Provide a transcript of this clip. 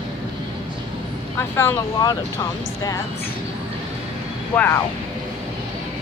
I found a lot of Tom's dads. Wow.